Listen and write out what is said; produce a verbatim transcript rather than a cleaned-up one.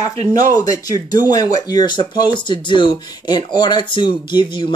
Have to know that you're doing what you're supposed to do in order to give you